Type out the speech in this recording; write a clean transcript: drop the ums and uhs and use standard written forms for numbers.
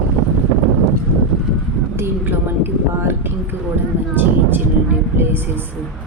దీంట్లో మనకి పార్కింగ్ కూడా మంచిగా ఇచ్చిండండి ప్లేసెస్.